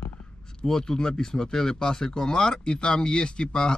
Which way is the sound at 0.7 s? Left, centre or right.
Centre.